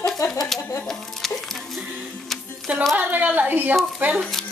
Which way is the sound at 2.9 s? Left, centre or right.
Right.